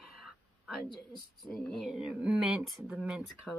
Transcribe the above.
I just, you know, mint, the mint color.